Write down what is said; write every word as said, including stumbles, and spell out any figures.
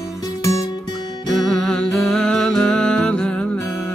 La, la, la, la, la.